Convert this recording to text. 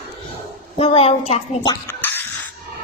Новая участница.